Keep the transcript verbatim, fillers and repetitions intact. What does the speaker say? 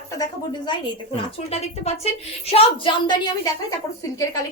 একটা দেখাবো ডিজাইন। এই দেখুন, আঁচলটা দেখতে পাচ্ছেন। সব জামদানি আমি দেখাই, তারপর সিল্কের।